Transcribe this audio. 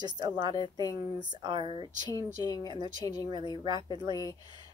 Just a lot of things are changing, and they're changing really rapidly.